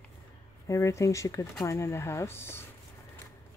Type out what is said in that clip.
Everything she could find in the house.